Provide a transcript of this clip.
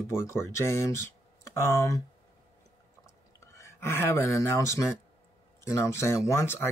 Boy Corey James. I have an announcement. You know what I'm saying? Once I